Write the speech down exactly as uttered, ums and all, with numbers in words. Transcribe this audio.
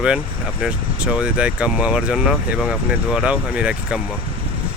আপনার সহযোগিতায় কাম্য আমার জন্য এবং আপনার দোয়াটাও আমি রাখি কাম্য।